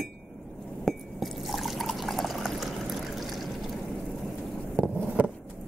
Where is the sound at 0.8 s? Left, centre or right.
Centre.